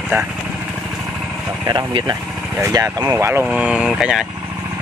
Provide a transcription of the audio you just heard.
Ta. Rồi, cái đó không dính này. Giờ ra tổng quả luôn cả nhà.